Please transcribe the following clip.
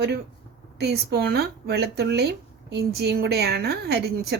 1 teaspoon വെളുത്തുള്ളിയും ഇഞ്ചിയും കൂടെയാണ്